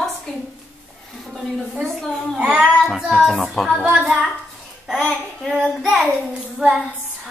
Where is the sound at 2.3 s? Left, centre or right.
Centre.